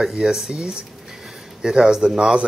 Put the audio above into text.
ESCs. It has the Naza